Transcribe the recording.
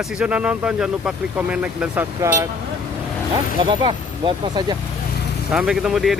Kasih sudah nonton, jangan lupa klik komen, like, dan subscribe. Hah? Nggak apa-apa, buat Mas aja. Sampai ketemu di